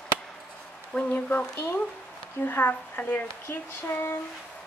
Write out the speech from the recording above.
When you go in, you have a little kitchen.